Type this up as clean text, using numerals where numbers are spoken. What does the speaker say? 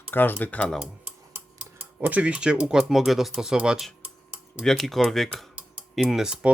każdy kanał. Oczywiście układ mogę dostosować w jakikolwiek inny sposób.